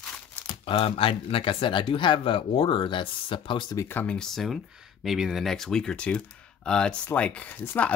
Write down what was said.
Like I said, I do have an order that's supposed to be coming soon, maybe in the next week or two. It's not